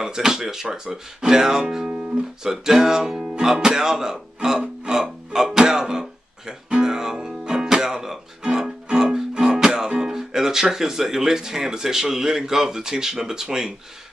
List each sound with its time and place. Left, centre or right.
0.0 s speech: centre
2.4 s music: centre
8.8 s speech: centre